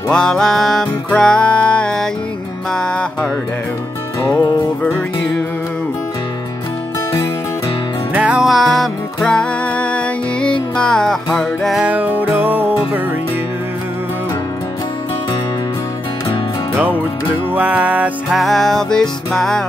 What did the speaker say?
While I'm crying my heart out over you. Now I'm crying my heart out over you. Those blue eyes, how they smile.